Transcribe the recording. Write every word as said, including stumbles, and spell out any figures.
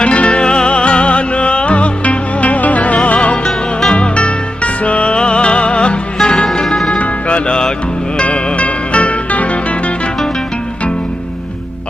Na naawa sa aking kalagayan.